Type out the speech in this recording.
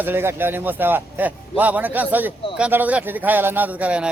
घातल्या आणि मस्त आहे. हे, बाबानं कंसाची कंदाडच घातली ती खायला नादच करायला नाही.